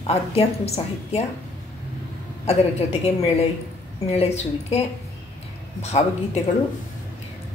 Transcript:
ಆಧ್ಯಾತ್ಮ ಸಾಹಿತ್ಯ, ಅದರ ಜೊತೆಗೆ ಮೇಳೈಸುವಿಕೆ, ಭಾವಗೀತೆಗಳು.